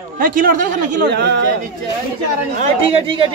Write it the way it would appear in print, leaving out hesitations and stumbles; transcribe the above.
है, कील और दे ना, कील और। हाँ, ठीक है, ठीक है।